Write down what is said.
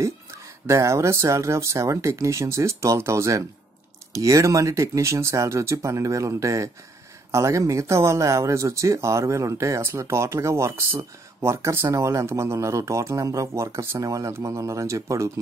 The average salary of 7 technicians is 12,000. 7 మంది technician salary వచ్చి 12,000 ఉంటే, అలాగే మిగతా వాళ్ళ యావరేజ్ వచ్చి 6,000 ఉంటే అసలు టోటల్గా వర్కర్స్ అనే వాళ్ళు ఎంతమంది ఉన్నారు, total number of workers అనే వాళ్ళు ఎంతమంది ఉన్నారు అని చెప్పి అడుగుతుంది.